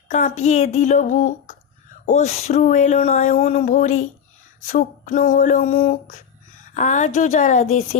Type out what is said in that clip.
কাঁপিয়ে দিল বুক, অশ্রু এলো নয়ন ভরে, শুকনো হলো মুখ। আজও যারা দেশে।